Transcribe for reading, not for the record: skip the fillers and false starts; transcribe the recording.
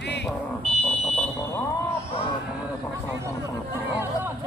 Berputar bola.